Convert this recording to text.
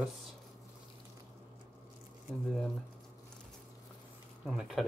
And then I'm going to cut